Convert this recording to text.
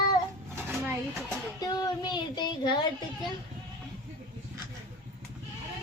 नाही. तू मीठे घाट का.